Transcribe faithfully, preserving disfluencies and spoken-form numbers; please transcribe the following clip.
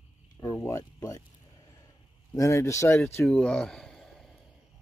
or what, but then I decided to uh,